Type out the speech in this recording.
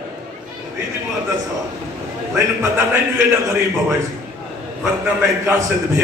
جی مقدس، مینوں پتہ نہیں جو ایݙا غریب ہوویسی، ورنہ میں قاصد بھیج۔